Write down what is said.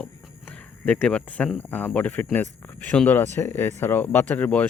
দেখতে পাচ্ছেন body fitness খুব সুন্দর আছে। এছাড়াও বাচ্চাটির বয়স।